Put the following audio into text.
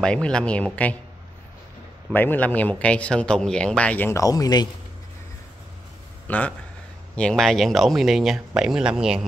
75.000 một cây. 75.000 một cây, sơn tùng dạng 3 dạng đổ mini. Đó, dạng 3 dạng đổ mini nha, 75.000.